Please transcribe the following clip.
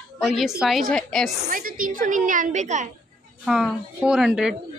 और ये साइज है एस। भाई तो 399 का है। हाँ, 400।